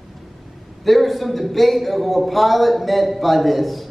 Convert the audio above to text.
There is some debate over what Pilate meant by this.